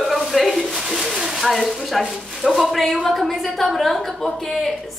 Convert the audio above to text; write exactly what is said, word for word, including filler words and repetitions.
Eu comprei... Ai, deixa eu puxar aqui. Eu comprei uma camiseta branca porque